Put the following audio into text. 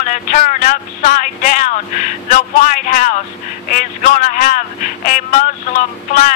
To turn upside down. The White House is going to have a Muslim flag.